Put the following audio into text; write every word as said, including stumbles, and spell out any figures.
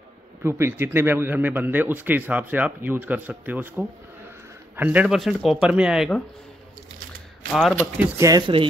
प्यूपिल जितने भी आपके घर में बंदे उसके हिसाब से आप यूज कर सकते हो उसको। Hundred percent copper में आएगा, आर बत्तीस गैस रहेगी।